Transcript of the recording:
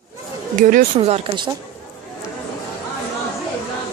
Görüyorsunuz arkadaşlar.